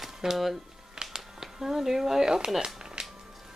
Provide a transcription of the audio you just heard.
How do I open it?